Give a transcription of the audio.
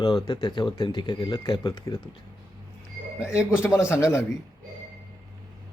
होत्या, त्याच्यावर त्यांनी टीका केल्या. काय प्रतिक्रिया तुमची? एक गोष्ट मला सांगायला हवी.